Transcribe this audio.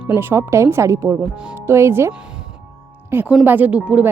মানে সব টাইম শাড়ি পরবো। তো এই যে এখন বাজে দুপুরবেলা।